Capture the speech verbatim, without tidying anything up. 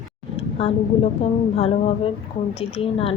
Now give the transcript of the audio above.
আলুগুলোকে আমি ভালোভাবে খুন্তি দিয়ে নাড়িয়ে।